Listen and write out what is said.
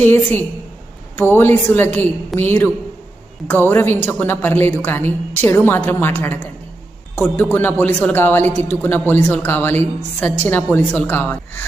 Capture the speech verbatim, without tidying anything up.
చేసి పోలీసులకి మీరు గౌరవించకున్నా పర్లేదు, కానీ చెడు మాత్రం మాట్లాడకండి. కొట్టుకున్న పోలీసులు కావాలి, తిట్టుకున్న పోలీసులు కావాలి, సచ్చిన పోలీసులు కావాలి.